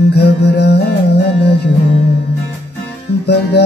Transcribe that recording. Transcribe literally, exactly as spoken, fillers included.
घबराना यूं पर्दा।